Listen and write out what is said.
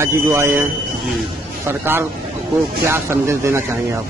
जी जो आए हैं जी, सरकार को क्या संदेश देना चाहेंगे आप?